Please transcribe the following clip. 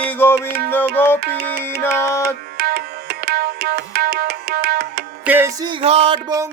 Govinda Gopinath. Keshighat.